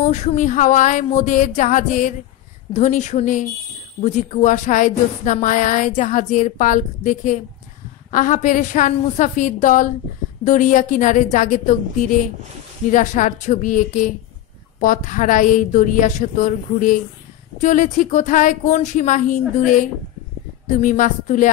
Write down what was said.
মৌসুমি হাওয়ায় মোদের জাহাজের ধ্বনি শুনে, বুঝি কুয়াশায় জ্যোৎস্না মায়ায় জাহাজের পাল দেখে। আহা পেরেশান মুসাফির দল দরিয়া কিনারে জাগে তকদিরে নিরাশার ছবি এঁকে। পথ হারায় এই দরিয়া সতর ঘুরে চলেছি কোথায় কোন সীমাহীন দূরে। তুমি মাস্তুলে।